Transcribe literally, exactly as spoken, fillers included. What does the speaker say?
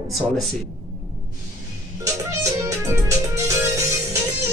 So let's see.